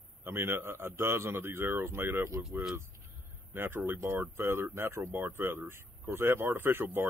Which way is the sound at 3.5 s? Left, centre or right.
Right.